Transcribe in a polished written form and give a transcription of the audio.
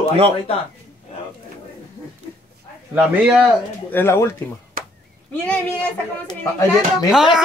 No. Ahí está. La mía es la última. Mire, mire, esta cómo se viene inflando.